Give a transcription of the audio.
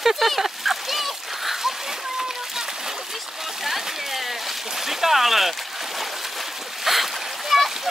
To stříká, ale.